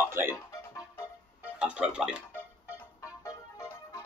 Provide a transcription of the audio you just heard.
Playing. And programming.